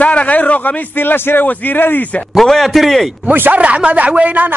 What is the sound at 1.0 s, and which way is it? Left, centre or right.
A man's voice, left.